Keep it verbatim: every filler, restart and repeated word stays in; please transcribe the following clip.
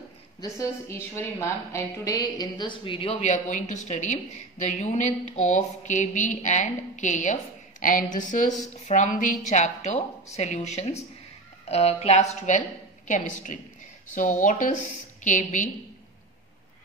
This is Ishwari ma'am, and today in this video we are going to study the unit of K B and K F, and this is from the chapter Solutions, uh, class twelve chemistry. So what is K B?